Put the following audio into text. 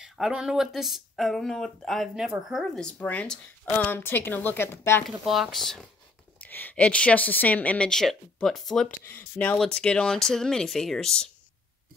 I don't know what I've never heard of this brand. Taking a look at the back of the box. It's just the same image, but flipped. Now let's get on to the minifigures.